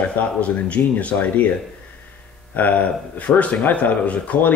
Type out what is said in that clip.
I thought was an ingenious idea. The first thing I thought of was a coily